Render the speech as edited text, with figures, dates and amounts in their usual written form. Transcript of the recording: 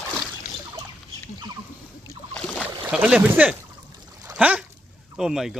पकड़ लिया फिर से? हाँ, ओ my.